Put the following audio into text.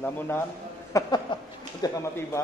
Lamunan. Jangan matiba.